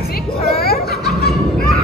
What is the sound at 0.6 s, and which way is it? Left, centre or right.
Snicker, left.